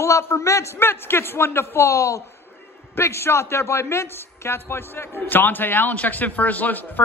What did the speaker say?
Pull out for Mintz. Mintz gets one to fall. Big shot there by Mintz. Cats by 6. Dante Allen checks in for his first.